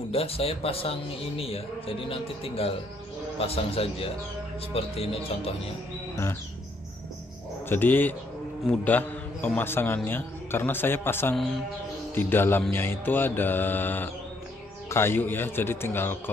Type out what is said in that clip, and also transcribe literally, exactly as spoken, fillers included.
Mudah saya pasang ini ya, jadi nanti tinggal pasang saja seperti ini contohnya. Nah, jadi mudah pemasangannya karena saya pasang di dalamnya itu ada kayu ya, jadi tinggal.